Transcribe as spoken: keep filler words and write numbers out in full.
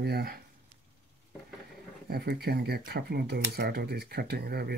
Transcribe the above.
Yeah, if we can get a couple of those out of this cutting, that'd be